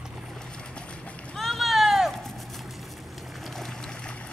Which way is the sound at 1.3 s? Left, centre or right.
Centre.